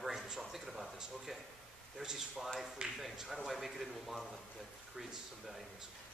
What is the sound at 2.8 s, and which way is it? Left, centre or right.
Speech, right.